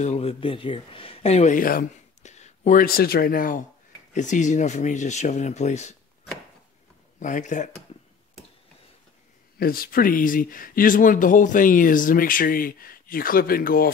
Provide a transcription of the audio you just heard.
A little bit bent here. Anyway, where it sits right now, it's easy enough for me to just shove it in place like that. It's pretty easy. You just want, the whole thing is to make sure you clip it and go off.